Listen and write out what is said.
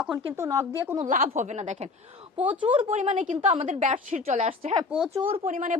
তখন কিন্তু নক দিয়ে কোনো লাভ হবে না। দেখেন প্রচুর পরিমাণে কিন্তু আমাদের বেডশিট চলে আসছে। হ্যাঁ, প্রচুর পরিমাণে।